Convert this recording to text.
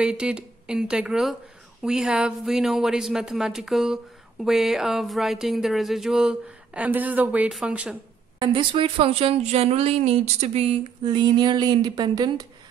Weighted integral. We know what is mathematical way of writing the residual, and this is the weight function. And this weight function generally needs to be linearly independent.